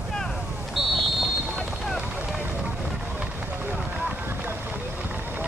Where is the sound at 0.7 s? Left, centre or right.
Centre.